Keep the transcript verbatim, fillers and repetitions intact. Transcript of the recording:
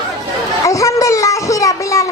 அல்ஹம்துலில்லாஹி ரபில்.